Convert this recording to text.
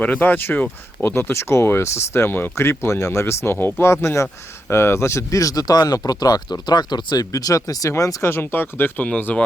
Передачею, одноточковою системою кріплення навісного обладнання. Значить, більш детально про трактор. Трактор — це бюджетний сегмент, скажімо так, дехто називає.